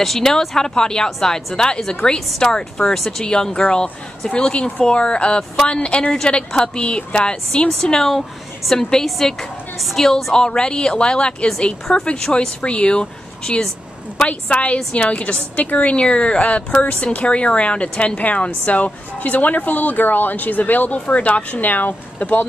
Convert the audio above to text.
She knows how to potty outside, so that is a great start for such a young girl. So if you're looking for a fun, energetic puppy that seems to know some basic skills already, Lilaq is a perfect choice for you. She is bite-sized, you know, you can just stick her in your purse and carry her around at 10 pounds. So she's a wonderful little girl, and she's available for adoption now. The Bald